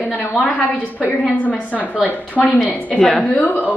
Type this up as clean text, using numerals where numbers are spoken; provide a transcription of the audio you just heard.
And then I want to have you just put your hands on my stomach for like 20 minutes. If I move